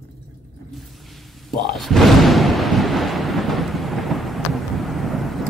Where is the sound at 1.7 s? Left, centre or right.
Centre.